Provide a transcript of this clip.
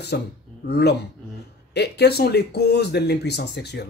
Personne, l'homme. Et quelles sont les causes de l'impuissance sexuelle?